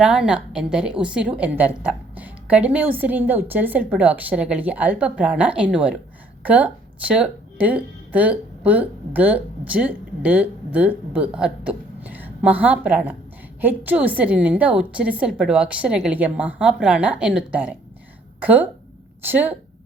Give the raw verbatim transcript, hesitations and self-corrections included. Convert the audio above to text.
ಪ್ರಾಣ ಎಂದರೆ ಉಸಿರು ಎಂದರ್ಥ. ಕಡಿಮೆ ಉಸಿರಿನಿಂದ ಉಚ್ಚರಿಸಲ್ಪಡುವ ಅಕ್ಷರಗಳಿಗೆ ಅಲ್ಪ ಪ್ರಾಣ ಎನ್ನುವರು. ಕ, ಚ, ಟ, ತ, ಪ, ಗ, ಜ, ಡ, ದ, ಬ ಹತ್ತು. ಮಹಾಪ್ರಾಣ. ಹೆಚ್ಚು ಉಸಿರಿನಿಂದ ಉಚ್ಚರಿಸಲ್ಪಡುವ ಅಕ್ಷರಗಳಿಗೆ ಮಹಾಪ್ರಾಣ ಎನ್ನುತ್ತಾರೆ. ಖ, ಛ.